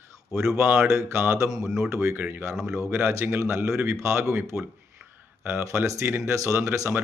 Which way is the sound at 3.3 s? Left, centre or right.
Right.